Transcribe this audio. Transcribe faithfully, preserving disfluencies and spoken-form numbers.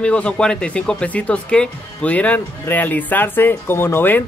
Amigos, son cuarenta y cinco pesitos que pudieran realizarse como noventa.